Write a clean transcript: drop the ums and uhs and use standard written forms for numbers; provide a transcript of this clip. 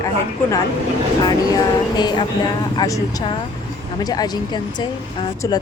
आहेत कुणाल आणि हे आपल्या आशूच्या म्हणजे अजिंक्यांचे चुलत.